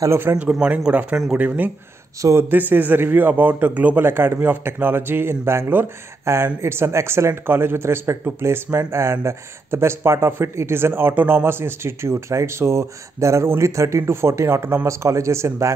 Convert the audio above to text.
Hello friends, good morning, good afternoon, good evening. So this is a review about the Global Academy of Technology in Bangalore, and it's an excellent college with respect to placement, and the best part of it, it is an autonomous institute, right? So there are only 13 to 14 autonomous colleges in Bangalore.